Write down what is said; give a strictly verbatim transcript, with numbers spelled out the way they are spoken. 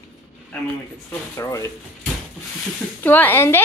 I mean, we could still throw it. Do you want to end it?